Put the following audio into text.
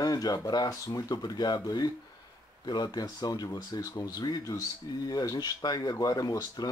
Grande abraço, muito obrigado aí pela atenção de vocês com os vídeos, e a gente está aí agora mostrando.